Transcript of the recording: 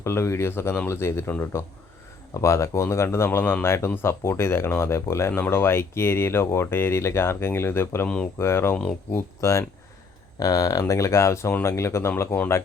വീഡിയോസൊക്കെ നമ്മൾ ചെയ്തിട്ടുണ്ട് കേട്ടോ. അപ്പോൾ അതൊക്കെ ഒന്ന് കണ്ട് നമ്മളെ നന്നായിട്ടൊന്ന് സപ്പോർട്ട് ചെയ്തേക്കണം. അതേപോലെ നമ്മുടെ വൈക്കി ഏരിയയിലോ കോട്ടയം ഏരിയയിലൊക്കെ ആർക്കെങ്കിലും ഇതേപോലെ മൂക്കുകയറോ മൂക്ക് കുത്താൻ എന്തെങ്കിലുമൊക്കെ ആവശ്യമുണ്ടെങ്കിലൊക്കെ നമ്മളെ കോൺടാക്ട്.